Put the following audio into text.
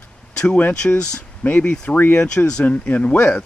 2 inches, maybe 3 inches in width.